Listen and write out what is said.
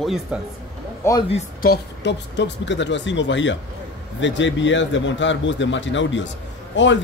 For instance, all these top speakers that we are seeing over here, the JBLs, the Montarbos, the Martin Audios, all